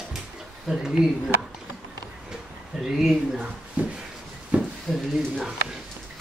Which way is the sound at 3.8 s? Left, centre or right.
Right.